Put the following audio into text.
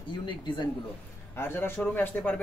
Unique ডিজাইনগুলো। আর যারা শোরুমে আসতে পারবে।